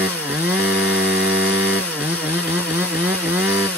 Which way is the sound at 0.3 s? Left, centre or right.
Centre.